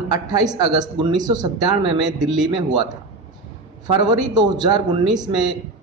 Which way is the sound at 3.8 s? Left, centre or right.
Centre.